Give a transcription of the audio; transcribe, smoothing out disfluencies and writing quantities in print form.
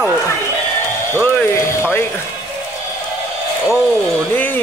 เฮ้ยถอย โอ้นี่